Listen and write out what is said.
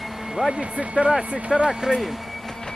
Вадик, сектора, сектора країн.